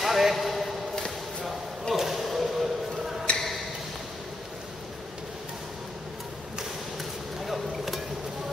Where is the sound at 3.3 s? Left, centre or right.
Left.